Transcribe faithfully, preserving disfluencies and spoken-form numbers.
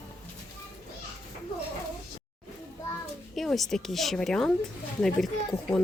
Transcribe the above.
І ось такий ще варіант. Набір кухонний.